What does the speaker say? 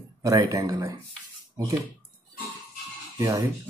Right angle आहे. Okay, हे आहे.